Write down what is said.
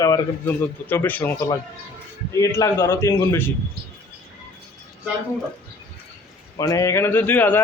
আবার 2400-র মতো লাগবে। 8 লাখ ধরো, 3 গুণ বেশি। 4 গুণ। মানে এখানে যদি 2000।